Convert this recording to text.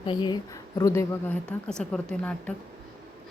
हे हृदय बघा आता कसं करतोय नाटक.